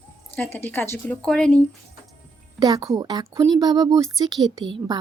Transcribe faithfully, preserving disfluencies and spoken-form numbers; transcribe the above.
তাড়াতাড়ি কাজগুলো করে নিই। দেখো, এক্ষুনি বাবা বসছে খেতে।